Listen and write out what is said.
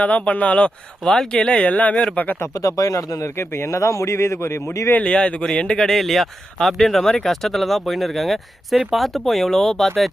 தான் பண்ணாலும் வாழ்க்கையில் எல்லாமே ஒரு பக்கம் தப்பு தப்பாக நடந்துன்னு இருக்குது. இப்போ என்னதான் முடிவு, இதுக்கு ஒரு முடிவே இல்லையா, இதுக்கு ஒரு எண்டு கடே இல்லையா அப்படின்ற மாதிரி கஷ்டத்தில் தான் போயின்னு இருக்காங்க. சரி பார்த்துப்போம், எவ்வளவோ பார்த்தாச்சு.